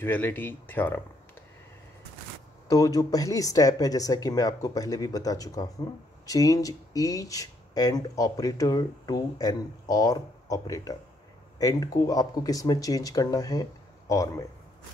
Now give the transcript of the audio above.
Duality theorem. तो जो पहली स्टेप है, जैसा कि मैं आपको पहले भी बता चुका हूँ, change each and operator to an OR operator. And को आपको किस में चेंज करना है? और में।